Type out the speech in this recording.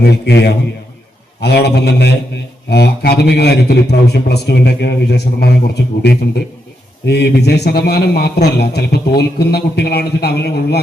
നിൽക്കുകയാണ്. അതോടൊപ്പം തന്നെ അക്കാദമിക കാര്യത്തിൽ ഇപ്രാവശ്യം പ്ലസ് ടുവിന്റെ ഒക്കെ വിജയ ശതമാനം കുറച്ച് കൂടിയിട്ടുണ്ട്. ഈ വിജയ ശതമാനം മാത്രമല്ല, ചിലപ്പോൾ തോൽക്കുന്ന കുട്ടികളാണെന്ന് വെച്ചിട്ട് അവരെ ഒഴിവാക്കി.